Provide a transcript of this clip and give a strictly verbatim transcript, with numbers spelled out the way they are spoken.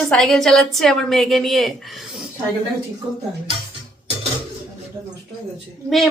Cycle চালাচ্ছে আমার মেয়েকে নিয়ে। সাইকেলটাকে ঠিক করতে হবে, সাইকেলটা নষ্ট হয়ে গেছে। মেয়ে।